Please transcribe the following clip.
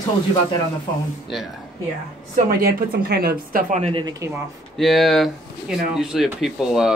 Told you about that on the phone. Yeah. Yeah. So my dad put some kind of stuff on it and it came off. Yeah. You know. Usually if people